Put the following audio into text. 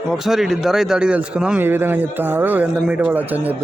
ఒకసారి ఇటు ధర అయితే అడిగి తెలుసుకుందాం, ఏ విధంగా చెప్తున్నారు, ఎంత మీటర్ పడవచ్చు అని చెప్పి.